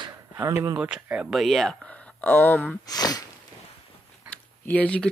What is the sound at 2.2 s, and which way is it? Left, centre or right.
Speech, left.